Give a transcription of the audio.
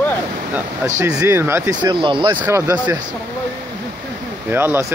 هادشي زين مع تيسير الله، الله يسخر هذا السي حسن. يلا.